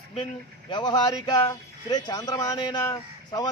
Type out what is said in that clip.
వ్యవహారిక శ్రీ చాంద్రమానేన.